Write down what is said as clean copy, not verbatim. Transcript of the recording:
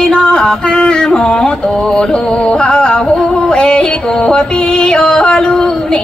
No ca mô tù lu hô hu ê cô pi ô lu.